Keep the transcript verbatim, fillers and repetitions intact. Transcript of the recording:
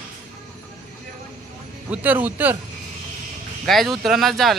उतर उतर गायज, उतरणार झालं.